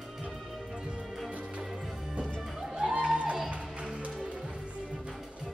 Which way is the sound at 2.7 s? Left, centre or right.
Right.